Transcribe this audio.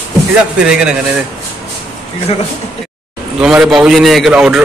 इधर फिर एक ना। तो हमारे बाबूजी ने एक ऑर्डर।